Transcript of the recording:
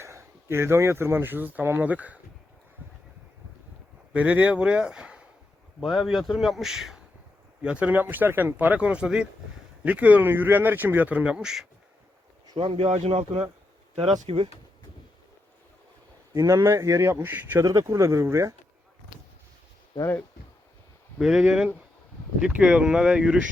Gelidonya tırmanışımızı tamamladık. Belediye buraya bayağı bir yatırım yapmış. Yatırım yapmış derken para konusunda değil, Likya yolunu yürüyenler için bir yatırım yapmış. Şu an bir ağacın altına teras gibi dinlenme yeri yapmış. Çadırda kurulabilir buraya. Yani belediyenin Likya yoluna ve yürüyüş